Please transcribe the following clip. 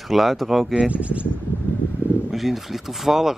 Geluid er ook in. We zien, er vliegt toevallig.